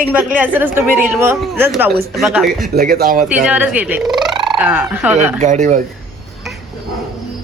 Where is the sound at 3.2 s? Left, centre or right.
Centre.